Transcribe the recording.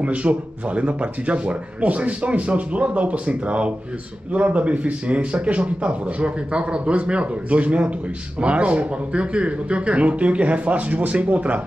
Começou valendo a partir de agora. Bom, vocês estão em Santos, do lado da UPA Central, Isso. Do lado da Beneficência, aqui é Joaquim Távora. Joaquim Távora 262. 262. Do lado da UPA, não tem o que errar. Não tem o que errar, é fácil de você encontrar.